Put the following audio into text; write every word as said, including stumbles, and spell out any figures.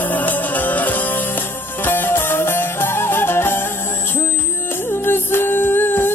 Köyümüzün.